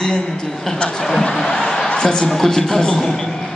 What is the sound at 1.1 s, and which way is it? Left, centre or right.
Speech, centre.